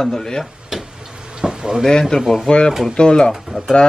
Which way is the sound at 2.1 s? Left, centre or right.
Left.